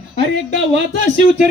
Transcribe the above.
अरे एकदा वाचा शिवचरित्र.